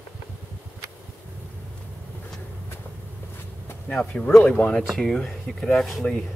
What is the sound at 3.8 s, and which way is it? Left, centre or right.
Speech, centre.